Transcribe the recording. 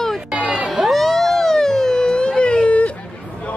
Woo!